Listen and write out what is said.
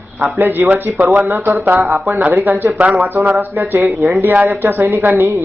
आपल्या जीवाची पर्वा न करता आपण नागरिकांचे प्राण वाचवणार असल्याचे एनडीआरएफच्या सैनिकांनी.